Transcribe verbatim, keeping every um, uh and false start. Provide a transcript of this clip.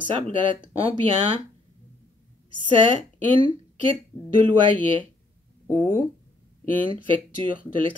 قالت ou bien c'est une quitte de loyer ou une facture.